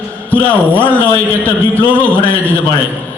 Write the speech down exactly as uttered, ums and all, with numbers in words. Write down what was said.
পুরা world wide একটা বিপ্লবও ঘটাইয়া দিতে পারে।